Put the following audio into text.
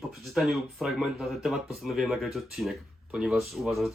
Po przeczytaniu fragmentu na ten temat postanowiłem nagrać odcinek, ponieważ uważam, że